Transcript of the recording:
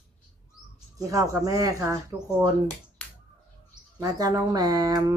กินข้าวกับแม่ค่ะ ทุกคน มาจ้าน้องแหมม